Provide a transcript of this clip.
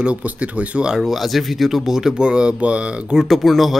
উপস্থিত হৈছোঁ আৰু আজিৰ ভিডিঅ'টো বহুতে গুৰুত্বপূৰ্ণ হয়।